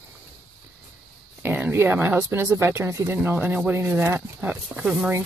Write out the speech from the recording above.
And yeah, my husband is a veteran, if you didn't know, anybody knew that. Marine.